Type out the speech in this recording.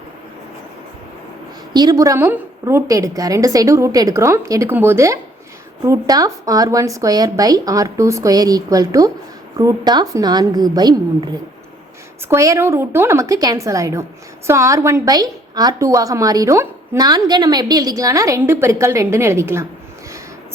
இருபுறமும் ரூட் எடுக்க, ரெண்டு சைடும் ரூட் எடுக்கிறோம். எடுக்கும்போது root of R1 square by R2 square equal to root of 4 by 3. ஸ்கொயரும் ரூட்டும் நமக்கு கேன்சல் ஆகிடும். So R1 by R டூவாக மாறிடும். நான்கை நம்ம எப்படி எழுதிக்கலாம்னா ரெண்டு பெருக்கல் ரெண்டுன்னு எழுதிக்கலாம்.